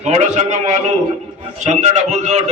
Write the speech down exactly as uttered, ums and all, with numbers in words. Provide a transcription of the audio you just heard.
గౌడ సంఘం వాళ్ళు సొంత డబ్బులతో.